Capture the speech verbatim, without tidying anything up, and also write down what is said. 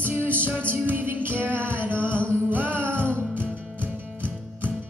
Too short to even care at all. Whoa.